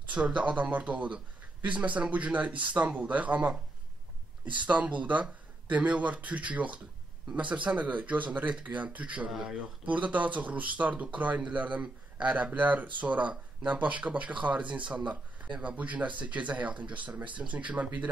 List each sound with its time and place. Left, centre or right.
0.1 s speech: right
4.6 s speech: right
9.3 s speech: centre
9.8 s speech: right
11.8 s a man's voice: right
12.4 s speech: right